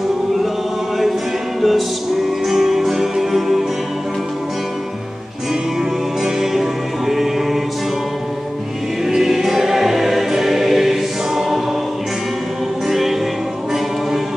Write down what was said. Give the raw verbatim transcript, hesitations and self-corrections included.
Life in the Spirit. Kyrie eleison, Kyrie eleison, you bring.